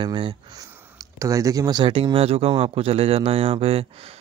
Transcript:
में। तो गाइस देखिए मैं सेटिंग में आ चुका हूँ, आपको चले जाना है यहाँ पे।